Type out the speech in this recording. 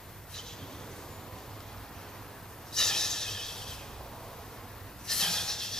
(no speech)